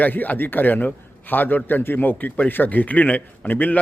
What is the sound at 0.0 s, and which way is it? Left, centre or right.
A man's voice, left.